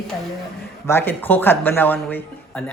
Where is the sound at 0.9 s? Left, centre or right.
Centre.